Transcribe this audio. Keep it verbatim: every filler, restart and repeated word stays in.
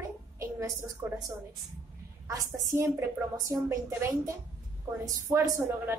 En nuestros corazones. Hasta siempre, promoción veinte veinte, con esfuerzo lograremos.